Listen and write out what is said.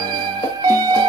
(no speech)